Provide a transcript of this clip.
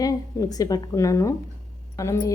Mixie పట్టుకున్నాను. మనం.